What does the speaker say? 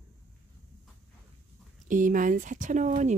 24,000원.